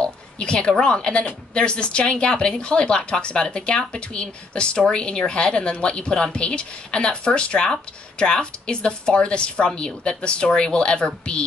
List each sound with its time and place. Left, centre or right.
0.0 s a woman's voice: left